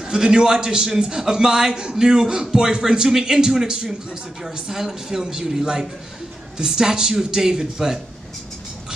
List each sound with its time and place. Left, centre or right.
0.0 s a man's voice: centre